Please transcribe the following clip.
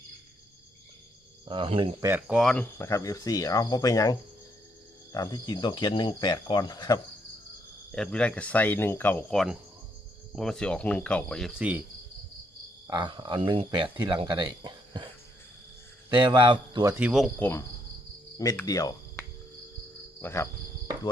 18 ก่อนนะครับ FC เอาบ่เป็นหยัง ตามที่จริงต้องเขียน 18 ก่อนครับ แอดวิไลก็ใส่ 19 ก่อน ว่ามันสิออก 19 ป่ะ FC เอา 18 ที่หลังก็ได้ แต่ว่าตัวที่วงกลมเม็ดเดียวนะครับ